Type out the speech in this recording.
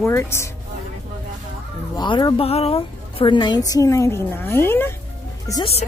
Quart water bottle for $19.99? Is this